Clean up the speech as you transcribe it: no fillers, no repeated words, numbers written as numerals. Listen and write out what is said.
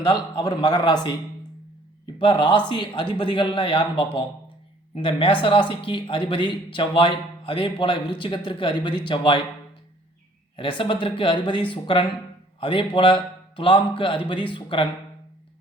இருந்தால் அவர் மகர ராசி. இப்போ ராசி அதிபதிகள்னா யாருன்னு பார்ப்போம். இந்த மேச ராசிக்கு அதிபதி செவ்வாய், அதே போல் விருச்சிகத்திற்கு அதிபதி செவ்வாய், ரிஷபத்திற்கு அதிபதி சுக்கிரன், அதே போல் துலாமுக்கு அதிபதி சுக்கிரன்.